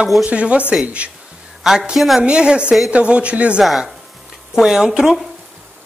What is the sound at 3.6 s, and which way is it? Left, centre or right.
A woman's voice, centre.